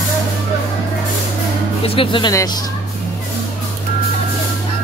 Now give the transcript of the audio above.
The scripts are finished.